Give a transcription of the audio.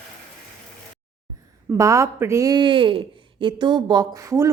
বাপ রে, এ তো বকফুল।